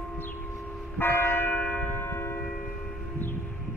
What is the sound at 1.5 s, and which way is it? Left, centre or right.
Church bell, left.